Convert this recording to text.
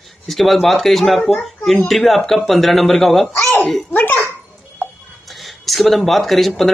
इसके बाद बात करें इसमें आपको इंटरव्यू आपका 15 नंबर का होगा। इसके बाद हम बात करें इसमें 15।